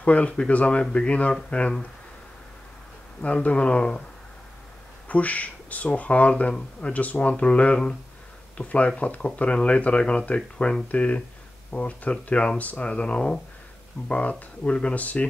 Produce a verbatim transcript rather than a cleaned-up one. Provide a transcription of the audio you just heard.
twelve because I'm a beginner and I'm not gonna push so hard, and I just want to learn to fly a quadcopter, and later I'm gonna take twenty or thirty amps, I don't know, but we're gonna see.